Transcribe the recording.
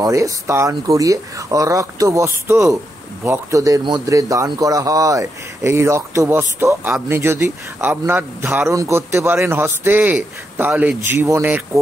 ঘরে স্নান করিয়ে রক্তবস্ত্র ভক্তদের মধ্যে দান করা হয়। এই রক্তবস্ত্র আপনি যদি আপনার ধারণ করতে পারেন হস্তে, তাহলে জীবনে।